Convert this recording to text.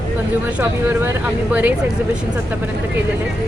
Consumer शॉपीबरोबर आम्ही बरेच exhibitions आत्तापर्यंत केलेले आहेत.